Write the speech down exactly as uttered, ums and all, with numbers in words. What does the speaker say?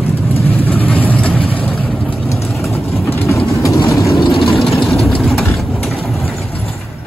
(no speech)